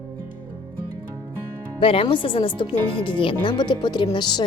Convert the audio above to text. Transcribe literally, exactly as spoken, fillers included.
Беремося за наступний інгредієнт. Нам буде потрібна шинка.